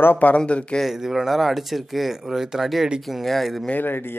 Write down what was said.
பறந்துருக்கு, இது இவ்வளோ நேரம் அடிச்சிருக்கு, ஒரு இத்தனை அடி அடிக்குங்க, இது மேல் ஐடி.